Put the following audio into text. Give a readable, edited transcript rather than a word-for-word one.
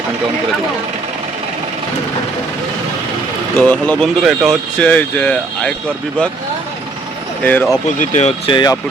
ফোনটা অন করে দিলাম। তো হ্যালো বন্ধুরা, এটা হচ্ছে এই যে আয়কর বিভাগ, এর অপোজিটে হচ্ছে এই।